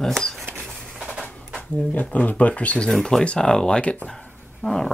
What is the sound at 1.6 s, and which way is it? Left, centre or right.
Speech, left.